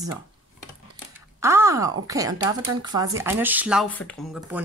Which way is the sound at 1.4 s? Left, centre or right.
Centre.